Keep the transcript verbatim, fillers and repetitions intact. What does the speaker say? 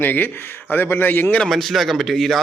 അതേപോലെ തന്നെ എങ്ങനെ മനസ്സിലാക്കാൻ പറ്റും ഈ?